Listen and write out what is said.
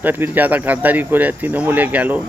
পীরজাদা গাদ্দারি করে তৃণমূলে গেল।